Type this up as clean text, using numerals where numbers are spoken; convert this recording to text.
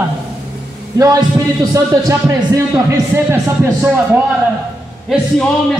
E ó Espírito Santo, eu te apresento, receba essa pessoa agora, esse homem,